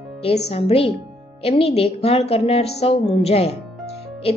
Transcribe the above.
એ સાંભળી એમની દેખભાળ કરનાર સૌ મૂંઝાયા. એ.